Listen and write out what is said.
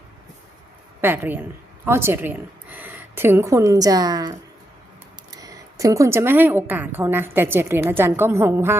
8เหรียญอ้อ7เหรียญ ถึงคุณจะไม่ให้โอกาสเขานะ แต่7เหรียญอาจารย์ก็มองว่า